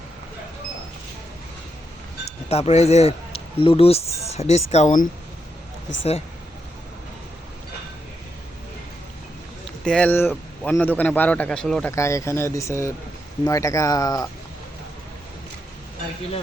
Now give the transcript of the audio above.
তারপরে এই যে লুডুস ডিসকাউন্ট আছে। তেল অন্য দোকানে 12 টাকা 16 টাকা, এখানে দিছে 9 টাকা।